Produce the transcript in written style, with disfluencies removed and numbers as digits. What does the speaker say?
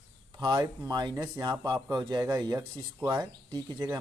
5 minus यहाँ पर आपका हो जाएगा x square, T की जगह।